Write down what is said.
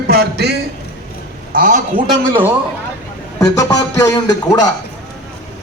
Party ఆ కూటమిలో పెద్ద పార్టీ అయ్యుండి కూడా.